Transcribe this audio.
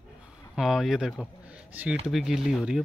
हाँ ये देखो सीट भी गीली हो रही है।